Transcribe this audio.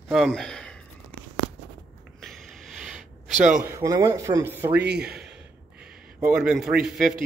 So when I went from what would have been 350